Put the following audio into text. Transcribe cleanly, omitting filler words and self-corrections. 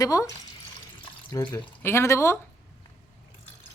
দেবো? হয়েছে। এখানে দেবো।